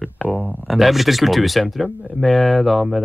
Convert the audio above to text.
På en Det er blitt et kultursentrum med.